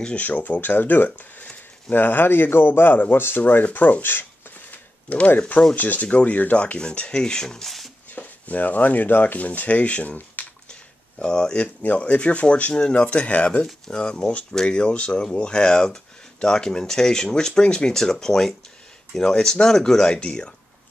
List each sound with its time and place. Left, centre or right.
0.2 s speech: left
5.8 s speech: left; by 7.9 s centre
8.1 s speech: left
10.7 s speech: centre